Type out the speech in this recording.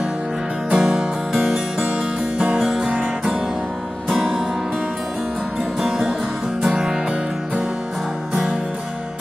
(no speech)